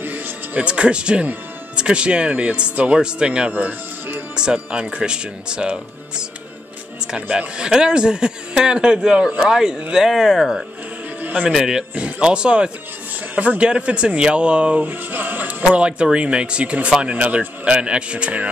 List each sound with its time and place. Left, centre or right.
0.0 s music: right
0.7 s speech: right
3.5 s music: right
4.4 s speech: centre
14.9 s speech: right
15.7 s speech: right